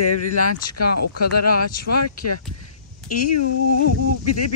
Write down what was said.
Devrilen çıkan o kadar ağaç var ki. Bir de.